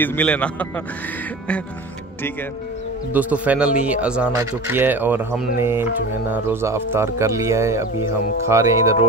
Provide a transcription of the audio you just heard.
मिले ना। ठीक है दोस्तों, फाइनली अजान आ चुकी है और हमने जो है ना रोज़ा अफ्तार कर लिया है। अभी हम खा रहे हैं इधर रोड।